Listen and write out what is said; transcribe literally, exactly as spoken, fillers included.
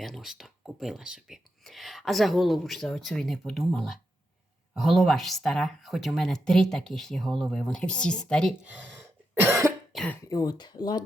Купила собі. А за голову ж за оцю й не подумала. Голова ж стара, хоч у мене три таких є голови, вони всі старі. От, ладно.